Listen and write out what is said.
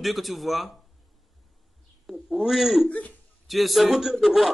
Deux que tu vois? Oui. Tu es sûr? C'est vous deux que je vois.